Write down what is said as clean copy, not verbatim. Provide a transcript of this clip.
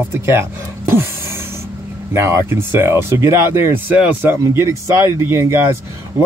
the cap. Poof. Now I can sell. So get out there and sell something and get excited again, guys.